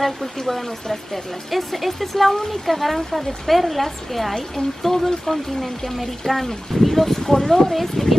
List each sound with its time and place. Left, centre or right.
0.0 s speech: centre